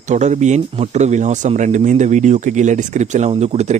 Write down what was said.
தொடர்பு எண் மற்றும் விலாசம் ரெண்டுமே இந்த வீடியோக்கு கீழே டிஸ்கிரிப்ஷனில் வந்து கொடுத்துருக்கேன்.